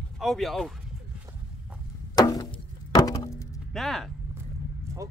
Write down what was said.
او بیا او. نه. او.